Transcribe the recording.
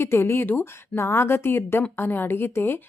తెలీదు. నాగతీర్థం అని అడిగితే.